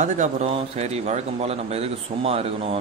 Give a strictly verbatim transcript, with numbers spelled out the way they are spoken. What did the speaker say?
அதுக்கப்புறம் சரி வழக்கம் போல் நம்ம எதுக்கு சும்மா இருக்கணும்.